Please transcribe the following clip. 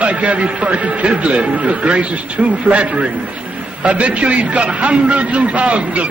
Like Early Tiddler. Your Grace is too flattering. I bet you he's got hundreds and thousands of